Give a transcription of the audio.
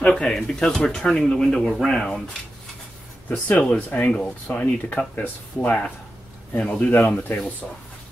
Okay, and because we're turning the window around, the sill is angled, so I need to cut this flat, and I'll do that on the table saw.